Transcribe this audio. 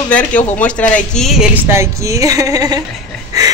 Ver que eu vou mostrar aqui, ele está aqui.